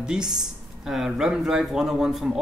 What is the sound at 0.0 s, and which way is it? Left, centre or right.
A man's voice, centre.